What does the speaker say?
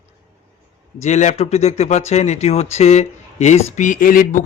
যে ল্যাপটপটি দেখতে পাচ্ছেন, এটি হচ্ছে এইচপি এলিট বুক।